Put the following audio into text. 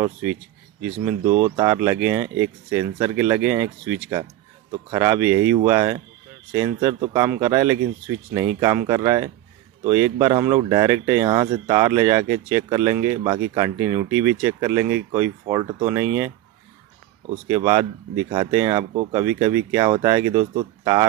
और स्विच, जिसमें दो तार लगे हैं, एक सेंसर के लगे हैं, एक स्विच का। तो ख़राब यही हुआ है, सेंसर तो काम कर रहा है लेकिन स्विच नहीं काम कर रहा है। तो एक बार हम लोग डायरेक्ट यहाँ से तार ले जाके चेक कर लेंगे, बाकी कंटिन्यूटी भी चेक कर लेंगे कि कोई फॉल्ट तो नहीं है। उसके बाद दिखाते हैं आपको। कभी कभी क्या होता है कि दोस्तों तार।